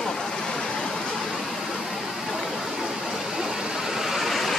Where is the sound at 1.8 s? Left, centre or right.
Centre.